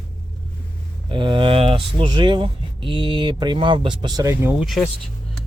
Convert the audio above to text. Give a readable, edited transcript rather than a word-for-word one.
Служив і приймав безпосередню участь.